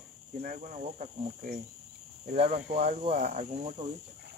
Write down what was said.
Tiene algo en la boca, como que él arrancó algo a algún otro bicho.